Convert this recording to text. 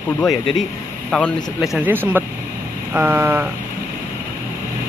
Ya. Jadi tahun lisensinya sempat.